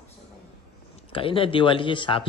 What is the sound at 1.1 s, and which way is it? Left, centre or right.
Speech, centre.